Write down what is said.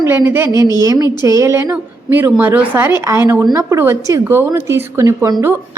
లేనిదే నేను ఏమీ చేయలేను. మీరు మరోసారి ఆయన ఉన్నప్పుడు వచ్చి గోవును తీసుకుని పొండు.